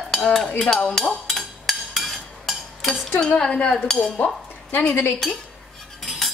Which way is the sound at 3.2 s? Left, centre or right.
Centre.